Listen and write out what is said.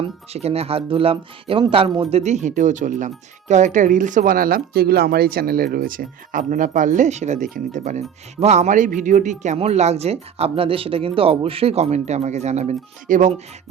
সেখানে হাত ধুলাম এবং তার মধ্যে দিয়ে হেঁটেও চললাম। কয়েকটা রিলসও বানালাম যেগুলো আমার এই চ্যানেলে রয়েছে, আপনারা পারলে সেটা দেখে নিতে পারেন। এবং আমার এই ভিডিওটি কেমন লাগছে আপনাদের সেটা কিন্তু অবশ্যই কমেন্টে আমাকে জানাবেন। এবং